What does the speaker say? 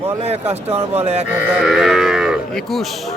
বলে কাস্টমার বলে 1000। 21।